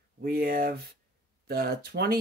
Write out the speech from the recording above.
We have the